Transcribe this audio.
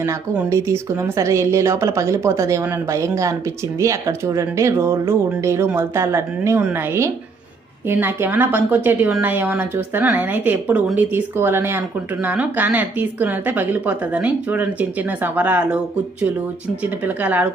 నాకు ఉండి తీసుకుందాం, సరే వెళ్ళే లోపల పగిలిపోతుందేమోనని భయంగా అనిపించింది. అక్కడ చూడండి రోళ్ళు, ఉండీలు, మొలతాళ్ళు అన్నీ ఉన్నాయి. నాకేమైనా పనికొచ్చేటివి ఉన్నాయేమో చూస్తాను. నేనైతే ఎప్పుడు ఉండి తీసుకోవాలని అనుకుంటున్నాను, కానీ అది తీసుకుని వెళ్తే పగిలిపోతుందని. చూడండి చిన్న చిన్న సవరాలు, కుచ్చులు, చిన్న చిన్న పిల్లకాయలు.